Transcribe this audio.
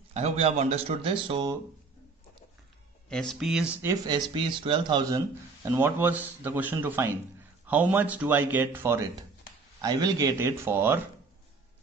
I hope you have understood this. So SP is, if SP is 12,000, and what was the question to find? How much do I get for it? I will get it for